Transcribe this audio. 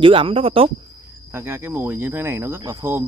Giữ ẩm rất là tốt. Thật ra cái mùi như thế này nó rất là thơm.